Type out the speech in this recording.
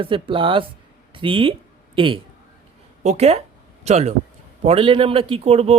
Plus 3a। ওকে, চলো পরের লাইনে আমরা কি করব?